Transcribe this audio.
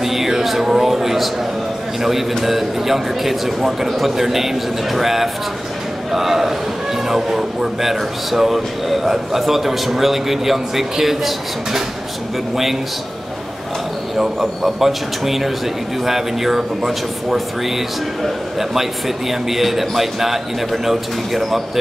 The years, there were always, you know, even the younger kids that weren't going to put their names in the draft, you know, were better. So I thought there were some really good young big kids, some good wings, you know, a bunch of tweeners that you do have in Europe, a bunch of 4-3s that might fit the NBA, that might not. You never know till you get them up there.